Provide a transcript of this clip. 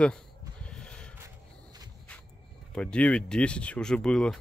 По 9-10 уже было.